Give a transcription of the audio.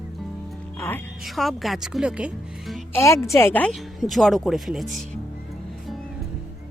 আর সব গাছগুলোকে এক জায়গায় জড়ো করে ফেলেছি।